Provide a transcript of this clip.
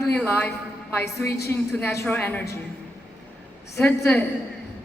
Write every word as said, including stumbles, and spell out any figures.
Life by switching to natural energy. 셋째,